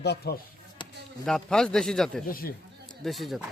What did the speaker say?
দাঁত ফাঁস। দাঁত ফাঁস, দেশি জাতের। দেশি। দেশি জাতের।